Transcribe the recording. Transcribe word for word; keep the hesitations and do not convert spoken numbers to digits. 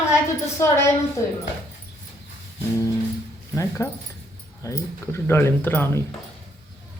आहे तिथं सोडाय नव्हतोय मग. हम्म, नाही का आई, खरं डाळिंब तर आणू.